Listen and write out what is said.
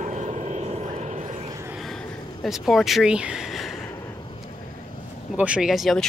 This poor tree. We'll go show you guys the other tree.